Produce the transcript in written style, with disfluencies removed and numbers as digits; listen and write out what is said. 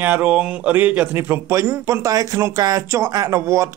រងរាជធានីភ្នំពេញ ប៉ុន្តែក្នុងការចុះអនុវត្ត